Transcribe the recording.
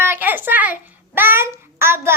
Arkadaşlar, ben Ada.